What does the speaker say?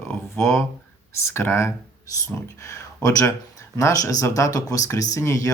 Воскреснуть. Отже, наш завдаток Воскресіння є